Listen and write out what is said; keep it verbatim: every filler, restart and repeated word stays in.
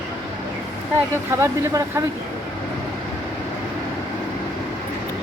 হ্যাঁ, কেউ খাবার দিলে পরে খাবে কি?